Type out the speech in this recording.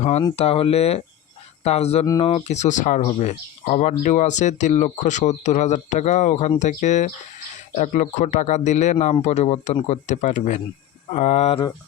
হন তাহলে তার জন্য কিছু ছাড় হবে। ওভারডিউ আছে 3,70,000 টাকা, ওখান থেকে 1 লক্ষ টাকা দিলে নাম পরিবর্তন করতে পারবেন। আর।